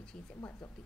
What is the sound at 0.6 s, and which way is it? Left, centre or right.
Speech, centre.